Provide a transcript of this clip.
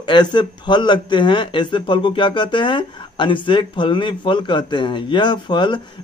ऐसे फल लगते हैं, ऐसे फल को क्या कहते हैं? अनिषेक फलनी फल कहते हैं। यह फल